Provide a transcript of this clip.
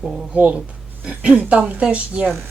Голуб. Там теж є.